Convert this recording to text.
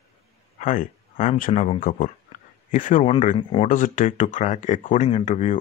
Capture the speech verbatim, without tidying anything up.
Hi, I am Chinna Bankapur. If you're wondering what does it take to crack a coding interview